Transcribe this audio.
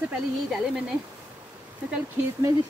पहले यही डाले मैंने, तो चल खेत में।